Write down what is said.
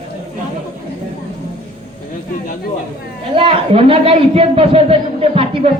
यांना काय इथेच बसवायचं की कुठे पाठी बस?